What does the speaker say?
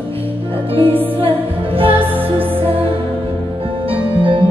Kad misle da su sami.